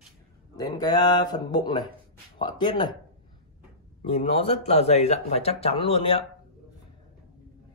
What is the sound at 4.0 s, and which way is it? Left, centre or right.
Speech, left.